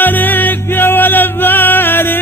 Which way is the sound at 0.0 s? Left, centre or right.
Left.